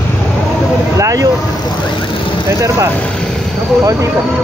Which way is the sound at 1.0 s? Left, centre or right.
Right.